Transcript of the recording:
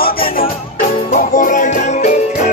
Que no.